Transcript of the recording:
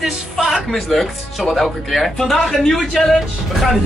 Het is vaak mislukt, zowat elke keer. Vandaag een nieuwe challenge. We gaan